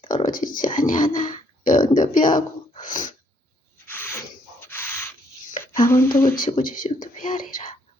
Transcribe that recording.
떨어지지 아니하나. 예언도 피하고 방언도 그치고 지식도 피하리라.